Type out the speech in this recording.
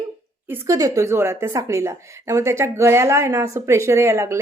इसकं देतोय जोरात त्या साखळीला, त्यामुळे त्याच्या गळ्याला आहे ना असं प्रेशर यायला लागले.